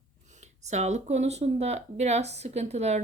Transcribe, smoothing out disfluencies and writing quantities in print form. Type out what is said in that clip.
Sağlık konusunda biraz sıkıntılar.